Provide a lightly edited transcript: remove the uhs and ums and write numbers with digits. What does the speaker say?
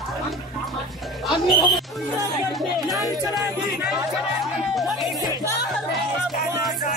नहीं चलेगी, नहीं चलेगी।